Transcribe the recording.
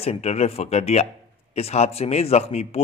Centre refer कर दिया। इस हादसे में जख्मी।